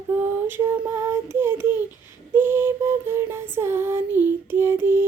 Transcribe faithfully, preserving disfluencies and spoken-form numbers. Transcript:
ಘೋಷ ಮಧ್ಯದಿ ದೇವಗಣ ಸಾನ್ನಿಧ್ಯದಿ.